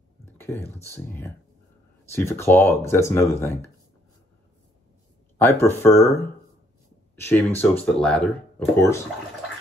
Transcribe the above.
Okay, let's see here. See if it clogs. That's another thing. I prefer shaving soaps that lather, of course.